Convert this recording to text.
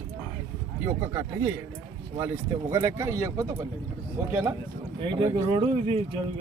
ఈ ఒక్క కట్ట చేయండి. వాళ్ళు ఇస్తే ఒక లెక్క, ఇవ్వకపోతే ఒక లెక్క. ఓకేనా? రోడ్డు ఇది.